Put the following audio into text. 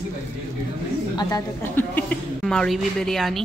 आधा आधा। हमारी भी बिरयानी।